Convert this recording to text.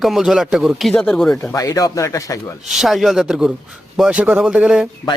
কম্বল ঝোলা একটা গরু, কি জাতের গরু এটা? ভাই এটাও আপনার একটা শাহিওয়াল। শাহিওয়াল জাতের গরু। বয়সের কথা বলতে গেলে? ভাই।